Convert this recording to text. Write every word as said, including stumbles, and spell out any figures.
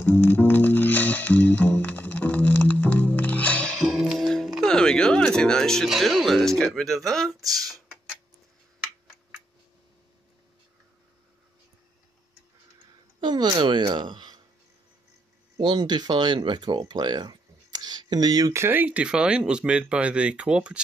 There we go, I think that should do. Let us get rid of that. And there we are. One Defiant record player. In the U K, Defiant was made by the Cooperative.